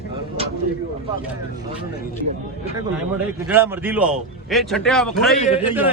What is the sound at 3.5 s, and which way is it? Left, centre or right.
A man's voice, centre.